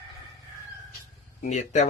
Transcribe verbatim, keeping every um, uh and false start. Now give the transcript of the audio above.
Niate.